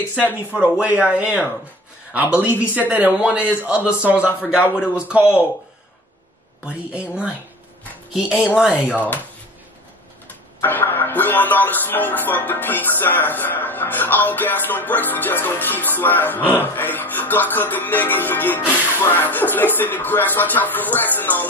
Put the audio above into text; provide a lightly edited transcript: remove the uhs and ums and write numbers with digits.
Accept me for the way I am. I believe he said that in one of his other songs. I forgot what it was called. But he ain't lying. He ain't lying, y'all. We want all the smoke, fuck the peace sign. All gas, no brakes, we just gon' keep sliding. Hey, Glock hook a nigga, he get deep fried. Snakes in the grass, watch out for rats and all.